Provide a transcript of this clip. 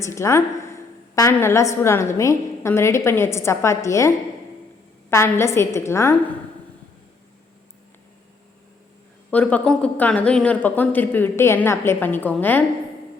வச்சுக்கலாம். பேன் நல்லா சூடானதுமே நம்ம ரெடி பண்ணி வச்ச சப்பாத்தியை பேனில் சேர்த்துக்கலாம். ஒரு பக்கம் குக் ஆனதும் இன்னொரு பக்கம் திருப்பி விட்டு எண்ணெய் அப்ளை பண்ணிக்கோங்க.